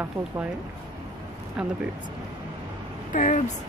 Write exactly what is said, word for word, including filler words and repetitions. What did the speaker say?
Dappled light. And the boobs. Boobs!